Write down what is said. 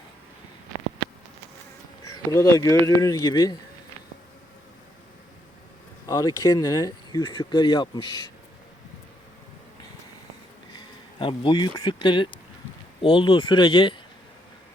Şurada da gördüğünüz gibi arı kendine yüksükler yapmış. Yani bu yüksükleri olduğu sürece.